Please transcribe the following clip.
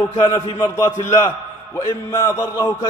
كان في مرضاة الله، وإما ضره.